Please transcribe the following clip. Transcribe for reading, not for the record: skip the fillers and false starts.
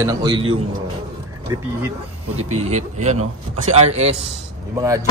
Ng oil yung Depihit. Pihit. Ayan oh. Kasi RS, yung mga